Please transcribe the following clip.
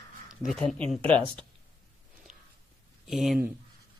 With an interest in.